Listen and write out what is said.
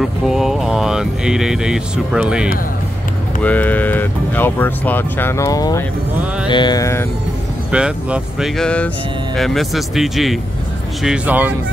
Pool on 888 Superlink with Albert Slot Channel. Hi everyone. And Beth Las Vegas and Mrs. DG. She's on.